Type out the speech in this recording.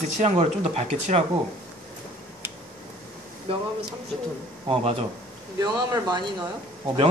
칠한 거를 좀 더 밝게 칠하고. 명암을 3초. 어, 맞아. 명암을 많이 넣어요? 어, 명.